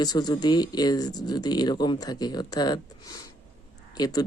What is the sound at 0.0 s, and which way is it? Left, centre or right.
Speech, centre.